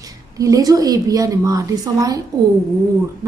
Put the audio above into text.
ဒီလေးချိုး AB ကနေမှဒီစဝိုင်း O ကို